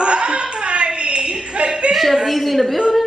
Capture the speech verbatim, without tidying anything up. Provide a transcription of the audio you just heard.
Chef Easy in the building?